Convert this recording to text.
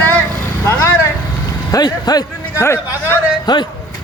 High high high high.